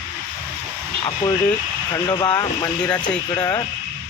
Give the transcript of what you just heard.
आकुर्डी खंडोबा मंदिराच्या इकडं.